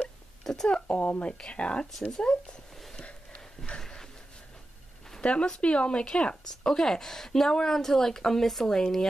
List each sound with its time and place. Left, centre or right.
0.4 s a sound: centre
0.7 s speech: left
1.0 s speech: left
1.4 s speech: left
2.0 s speech: centre
3.7 s a sound: centre
5.2 s speech: left
6.6 s speech: centre